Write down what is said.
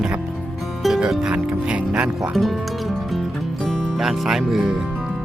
นะครับ จะเดินผ่านกำแพงด้านขวามือ ด้านซ้ายมือ